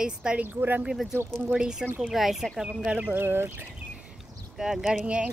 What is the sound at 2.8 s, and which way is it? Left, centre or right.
Speech, right.